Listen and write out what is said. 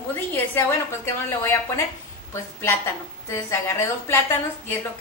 Budín y decía, bueno, pues ¿qué más le voy a poner? Pues plátano. Entonces agarré dos plátanos y es lo que